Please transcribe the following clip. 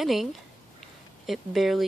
It barely.